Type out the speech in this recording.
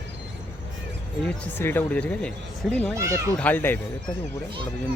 এই হচ্ছে সিঁড়িটা উঠেছে, ঠিক আছে? সিঁড়ি নয়, এটা একটু ঢাল টাইপের, দেখতে পাচ্ছি উপরে ওরা দুজন।